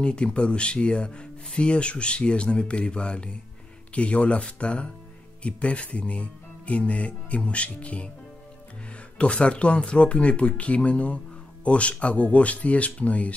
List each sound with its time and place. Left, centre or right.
0.0 s speech: left
9.2 s speech: left